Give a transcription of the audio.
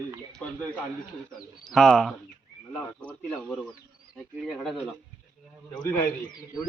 इथपर्यंत एक आणलीस तरी चालेल. हा. लाव, वरती लाव, बरोबर. त्या केळीच्या झाडाजवळ लाव. एवढी नाही रे. एवढी.